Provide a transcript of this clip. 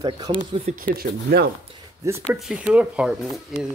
That comes with the kitchen. Now, this particular apartment